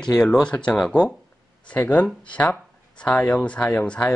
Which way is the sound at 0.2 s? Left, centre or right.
Centre.